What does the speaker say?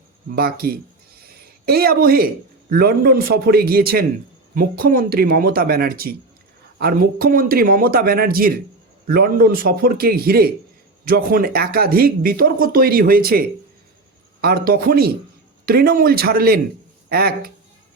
বাকি। এই আবহে লন্ডন সফরে গিয়েছেন মুখ্যমন্ত্রী মমতা ব্যানার্জি। আর মুখ্যমন্ত্রী মমতা ব্যানার্জির লন্ডন সফরকে ঘিরে যখন একাধিক বিতর্ক তৈরি হয়েছে, আর তখনই তৃণমূল ছাড়লেন এক।